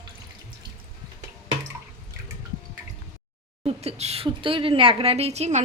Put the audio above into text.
সুতোর ন্যাকড়া নিয়েছি, মানে।